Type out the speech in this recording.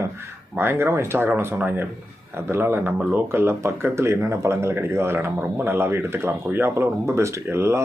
பயங்கரமாக இன்ஸ்டாகிராமில் சொன்னாங்க அப்படின்னு. அதனால் நம்ம லோக்கலில் பக்கத்தில் என்னென்ன பழங்கள் கிடைக்குதோ அதில் நம்ம ரொம்ப நல்லாவே எடுத்துக்கலாம். கொய்யாப்பழம் ரொம்ப பெஸ்ட்டு. எல்லா.